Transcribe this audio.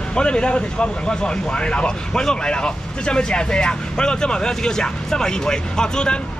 我这边来阁提一寡无仝款，煞予你看按呢啦无？我讲来啦吼，这啥物食的济啊？我讲这嘛袂晓这叫啥？三百鱼皮，吼，煮汤。